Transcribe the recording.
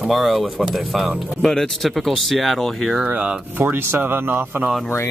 Tomorrow with what they found. But it's typical Seattle here, 47 off and on rain.